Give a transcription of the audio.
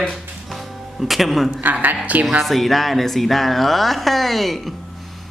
เค็ม อ่ะกัดชิมครับ สีได้เลยสีได้เลยเฮ้ย